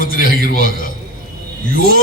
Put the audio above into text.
ಆಗಿರುವಾಗ. 7.